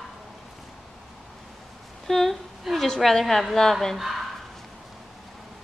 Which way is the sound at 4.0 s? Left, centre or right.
Centre.